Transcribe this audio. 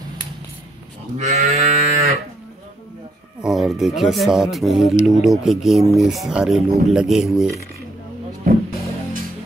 और देखिए साथ में ही लूडो के गेम में सारे लोग लगे हुए।